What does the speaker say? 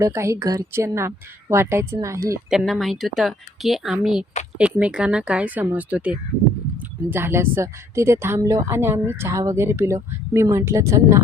काही घरच्यांना वाटायचं नाही. त्यांना माहीत होतं की आम्ही एकमेकांना काय समजतो ते. झालं असं, तिथे थांबलो आणि आम्ही चहा वगैरे पिलो. मी म्हटलं, चल ना.